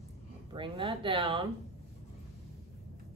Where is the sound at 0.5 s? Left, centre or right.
Centre.